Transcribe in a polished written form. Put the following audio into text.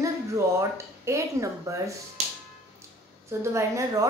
Wrote 8 numbers. So the winner wrote.